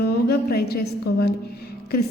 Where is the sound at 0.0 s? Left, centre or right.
Left.